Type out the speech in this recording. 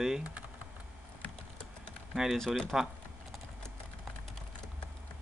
Ngay đến số điện thoại.